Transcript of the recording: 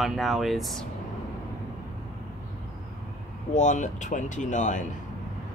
Time now is 1:29.